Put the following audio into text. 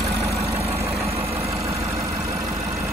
(no speech)